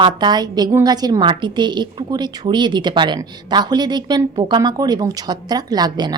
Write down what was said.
পাতায়, বেগুন গাছের মাটিতে একটু করে ছড়িয়ে দিতে পারেন, তাহলে দেখবেন পোকামাকড় এবং ছত্রাক লাগবে না।